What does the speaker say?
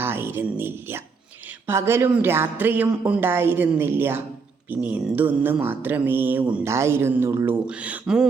ഉണ്ടായിരുന്നില്ല. പകലും രാത്രിയും ഉണ്ടായിരുന്നില്ല. പിന്നെ എന്തൊന്ന് മാത്രമേ ഉണ്ടായിരുന്നുള്ളൂ?